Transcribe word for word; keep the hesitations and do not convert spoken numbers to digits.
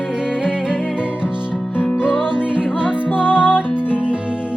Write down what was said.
Коли Господь твій.